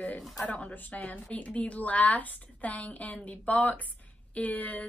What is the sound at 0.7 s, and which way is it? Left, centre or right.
A woman's voice, left.